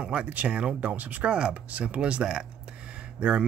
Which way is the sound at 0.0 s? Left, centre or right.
Right.